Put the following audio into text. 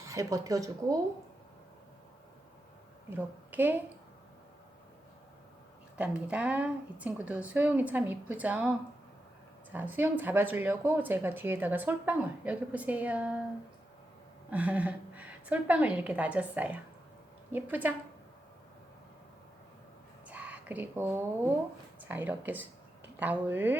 잘 버텨주고 이렇게 있답니다. 이 친구도 수형이 참 이쁘죠? 자, 수형 잡아주려고 제가 뒤에다가 솔방울, 여기 보세요. 솔방울 이렇게 놔줬어요. 예쁘죠? 자, 그리고 자, 이렇게 나올.